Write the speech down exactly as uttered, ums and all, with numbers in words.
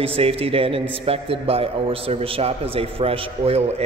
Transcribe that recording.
Safetied and inspected by our service shop, has a fresh oil.